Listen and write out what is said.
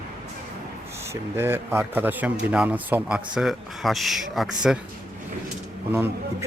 Şimdi arkadaşım binanın son aksı H aksı. Bunun ipi.